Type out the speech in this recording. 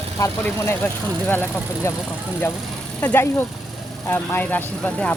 তারপরে মনে হয় এবার সন্ধেবেলা কখন যাব কখন যাব। তা যাই হোক, মায়ের আশীর্বাদে।